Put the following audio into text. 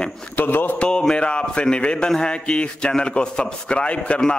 तो दोस्तों, मेरा आपसे निवेदन है कि इस चैनल को सब्सक्राइब करना।